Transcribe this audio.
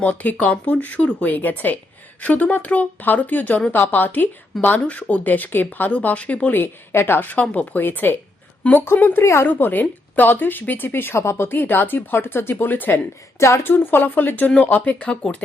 মধ্যে কম্পন শুরু হয়ে গেছে। শুধুমাত্র ভারতীয় জনতা পার্টি মানুষ ও দেশকে ভালোবাসে বলে এটা সম্ভব হয়েছে। মুখ্যমন্ত্রী আরও বলেন, প্রদেশ বিজেপি সভাপতি রাজীব ভট্টাচার্য বলেছেন, 4 জুন ফলাফলের জন্য অপেক্ষা করতে।